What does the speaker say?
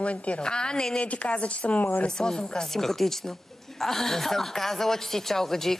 Коментирал. А, не, ти каза, че не съм симпатична. Не съм казала, че си чалгаджийка.